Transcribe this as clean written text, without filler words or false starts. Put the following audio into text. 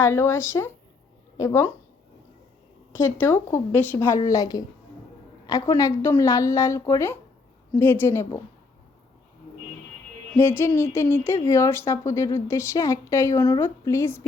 ভালো আসে এবং খেতেও খুব বেশি ভালো লাগে। এখন একদম লাল লাল করে ভেজে নেব। ভেজে নিতে নিতে ভিউয়ার্স আপুদের উদ্দেশ্যে একটাই অনুরোধ, প্লিজ।